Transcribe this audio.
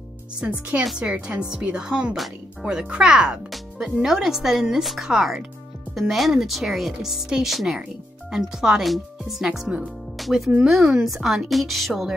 since Cancer tends to be the homebody, or the crab. But notice that in this card, the man in the chariot is stationary and plotting his next move, with moons on each shoulder.